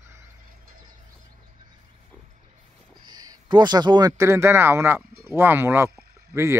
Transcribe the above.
Tuossa suunnittelin tänä aamuna aamulla.